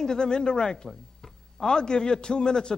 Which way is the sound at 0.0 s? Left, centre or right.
Centre.